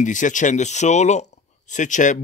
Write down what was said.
Quindi si accende solo se c'è.